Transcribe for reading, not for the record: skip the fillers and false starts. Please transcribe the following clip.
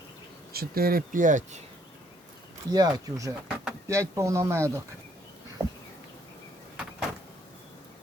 4, 5. 5 уже. 5 повномедок.